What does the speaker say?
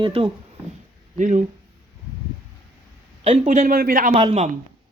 Ito. Ayun oh. Ayun po dyan, ma'am, yung pinakamahal, ma'am.